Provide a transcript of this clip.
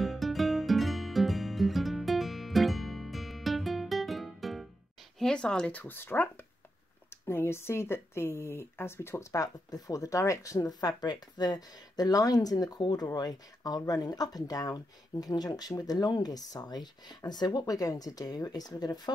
Here's our little strap. Now you see that as we talked about before, the direction of the fabric, the lines in the corduroy are running up and down in conjunction with the longest side. And so what we're going to do is we're going to